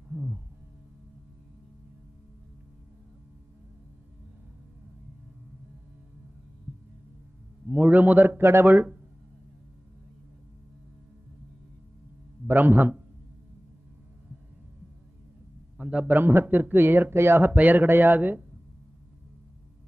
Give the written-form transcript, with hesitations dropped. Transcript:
முழுமுதற்கடவுள் பிரம்மம். அந்த பிரம்மத்திற்கு இயற்கையாக பெயர் கிடையாது.